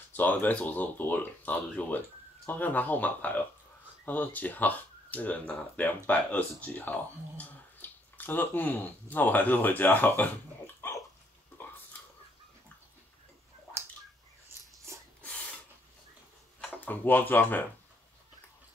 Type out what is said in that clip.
走到那边怎么这么多人，然后就去问，哦，要拿号码牌哦。他说几号？那个人拿220几号。他说嗯，那我还是回家好了。很夸张哎。